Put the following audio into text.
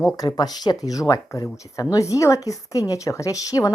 Мокрий паштет і жувати переучиться. Но з'їла кістки нічого, хрящі вона.